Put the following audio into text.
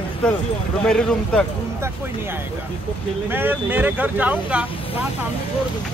चल मेरे रूम तक। रूम तक कोई नहीं आएगा। मैं मेरे घर जाऊंगा, वहाँ सामने छोड़ दूंगा।